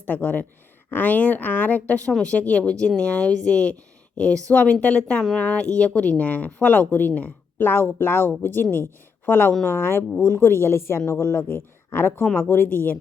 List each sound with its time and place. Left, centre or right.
0.1 s a woman's voice: left